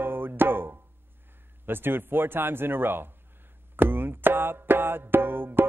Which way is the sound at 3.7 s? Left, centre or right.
Right.